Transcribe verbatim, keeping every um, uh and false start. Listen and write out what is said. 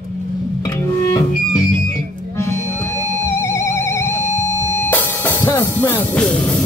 Taskmaster.